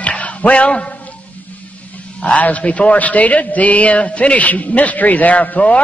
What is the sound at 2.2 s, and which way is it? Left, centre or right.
A man's voice, left.